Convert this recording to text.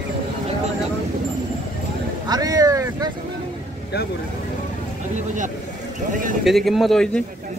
अरे, क्या बोल रहे? किती किंमत व्हायची?